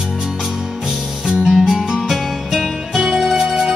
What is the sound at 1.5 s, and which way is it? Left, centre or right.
Music, centre.